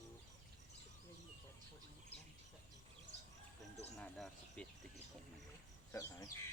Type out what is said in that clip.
Tunjuk nada sepit ti. Sek hai.